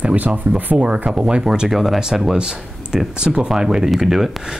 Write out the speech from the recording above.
that we saw from before a couple whiteboards ago that I said was the simplified way that you could do it.